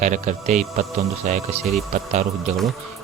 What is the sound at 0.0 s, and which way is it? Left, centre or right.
A man's voice, right.